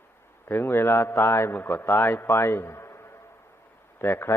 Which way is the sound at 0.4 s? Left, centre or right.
Left.